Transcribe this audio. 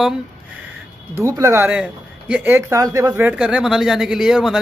हम धूप लगा रहे हैं। ये एक साल से बस वेट कर रहे हैं मनाली जाने के लिए और मनाली।